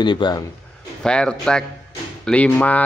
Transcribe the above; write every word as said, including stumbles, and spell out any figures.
Ini Bang, Vertex lima.